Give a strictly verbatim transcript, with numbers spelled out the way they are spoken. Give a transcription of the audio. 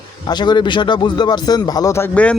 আশা করি বিষয়টা বুঝতে পারছেন। ভালো থাকবেন।